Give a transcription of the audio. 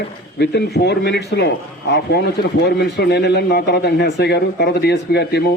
Within 4 మినిట్స్లో ఆ phone వచ్చిన 4 మినిట్స్లో నేను వెళ్ళాను. నా తర్వాత వెంటనే ఎస్ఐ గారు, తర్వాత డిఎస్పీ గారి టీము.